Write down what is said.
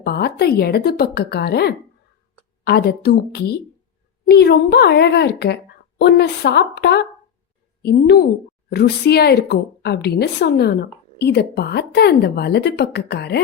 பார்த்த இடது பக்கக்காரன் அதை தூக்கி, நீ ரொம்ப அழகா இருக்க, உன்னை சாப்பிட்டா இன்னும் ருசியா இருக்கும் அப்படின்னு சொன்னானாம். இத பார்த்த அந்த வலது பக்கக்காரன்,